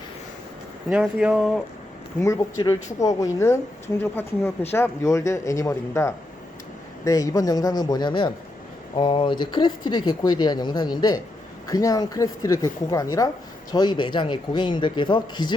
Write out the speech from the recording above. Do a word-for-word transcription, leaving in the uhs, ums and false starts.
안녕하세요. 동물복지를 추구하고 있는 청주 파충류 petshop 뉴월드 애니멀입니다. 네, 이번 영상은 뭐냐면 어 이제 crested gecko에 대한 영상인데, 그냥 crested gecko가 아니라 저희 매장의 고객님들께서 기증